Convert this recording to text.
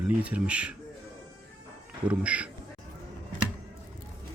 Yitirmiş. Kurumuş.